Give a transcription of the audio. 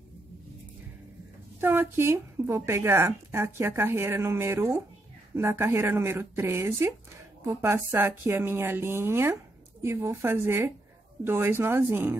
Então, aqui, vou pegar aqui a carreira número, na carreira número 13, vou passar aqui a minha linha e vou fazer dois nozinhos.